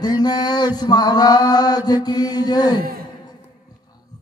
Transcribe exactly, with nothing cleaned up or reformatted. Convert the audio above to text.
દિનેશ મહારાજ કી જય.